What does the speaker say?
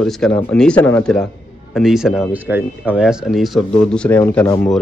और इसका नाम अनीस है ना तेरा? अनीस है नाम इसका, अवैस अनीस, और दो दूसरे हैं उनका नाम और।